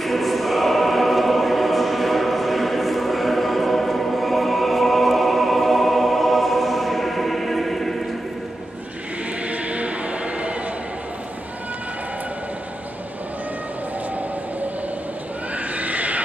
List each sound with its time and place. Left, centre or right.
0.0 s choir: centre
9.5 s music: right
15.5 s neigh: right